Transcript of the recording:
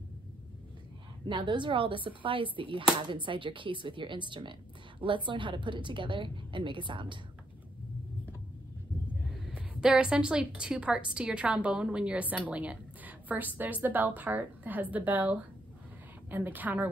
Now those are all the supplies that you have inside your case with your instrument. Let's learn how to put it together and make a sound. There are essentially two parts to your trombone when you're assembling it. First, there's the bell part that has the bell and the counter.